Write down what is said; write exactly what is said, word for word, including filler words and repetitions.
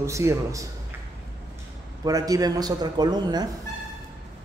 Reducirlos. Por aquí vemos otra columna.